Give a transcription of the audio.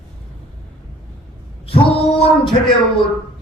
소원철야의.